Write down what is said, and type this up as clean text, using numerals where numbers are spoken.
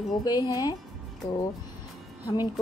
हो गए हैं, तो हम इनको।